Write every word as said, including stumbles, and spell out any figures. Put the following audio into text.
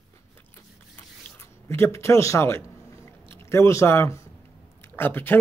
We get potato salad. There was a, a potato.